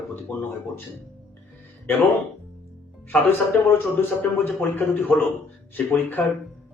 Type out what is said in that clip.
প্রতিপন্ন হয়ে পড়ছেন। এবং 7ই সেপ্টেম্বর ও 14ই সেপ্টেম্বর যে পরীক্ষা দুটি হলো, সেই পরীক্ষার